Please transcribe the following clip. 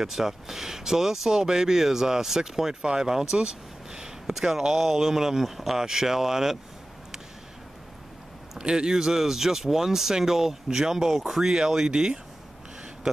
Good stuff. So this little baby is 6.5 ounces. It's got an all aluminum shell on it. It uses just one single jumbo Cree LED.